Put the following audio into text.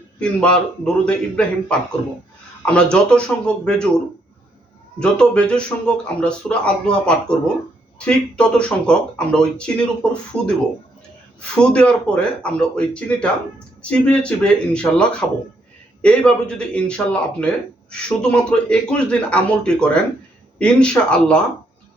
তিনবার দরুদে ইব্রাহিম পাঠ করব। আমরা যত সংখ্যক বেজুর, যত বেজুর সংখ্যক আমরা সূরা আদ-দুহা পাঠ করব, ঠিক তত সংখ্যক আমরা ওই চিনির উপর ফু দিব। ফু দেওয়ার পরে আমরা ওই চিনিটা চিবিয়ে চিবিয়ে ইনশাল্লাহ খাবো। এইভাবে যদি ইনশাল্লাহ আপনি শুধুমাত্র 21 দিন আমলটি করেন, ইনশাআল্লাহ।